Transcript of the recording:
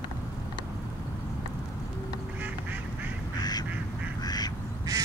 (no speech)